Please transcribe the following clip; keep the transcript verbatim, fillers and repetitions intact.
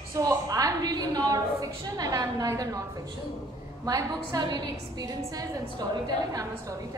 So I'm really not fiction and I'm neither non-fiction. My books are really experiences and storytelling. I'm a storyteller.